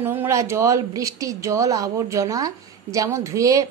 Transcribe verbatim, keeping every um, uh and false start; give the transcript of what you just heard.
নোংরা জল, বৃষ্টির জল, আবর্জনা যেমন ধুয়ে।